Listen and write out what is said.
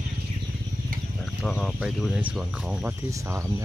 แล้วก็ไปดูในส่วนของวัดที่3นะ